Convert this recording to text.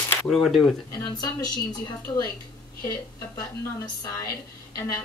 What do I do with it? And on some machines you have to like hit a button on the side and that